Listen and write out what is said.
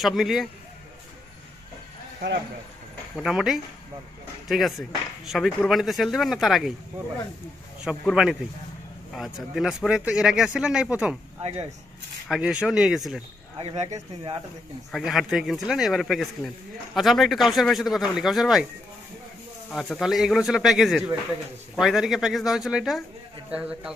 সব মিলিয়ে? খারাপ না। মোটামুটি ঠিক আছে। সবই কুরবানিতে সেল দেবেন না তার আগেই? সব কুরবানিতেই। আচ্ছা, দিনাজপুরে তো এর আগে আসছিলেন না এই প্রথম? আগে আসি। আগে এসেও নিয়ে গেছিলেন? আগে প্যাকেজ নিয়ে আটা দেখে নিছি। আগে হাট থেকে কিনছিলেন, এবারে প্যাকেজ কিনলেন। আচ্ছা, আমরা একটু কাউসার ভাইয়ের সাথে কথা বলি। কাউসার ভাই, আচ্ছা, তাহলে এগুলো ছিল প্যাকেজের। কয় তারিখে প্যাকেজ দেওয়া হয়েছিল এটা? এটা হচ্ছে কাল।